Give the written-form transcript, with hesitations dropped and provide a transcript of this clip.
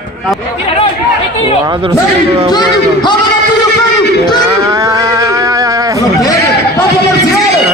4 segundos de juego. Ay, ay, ay, ay.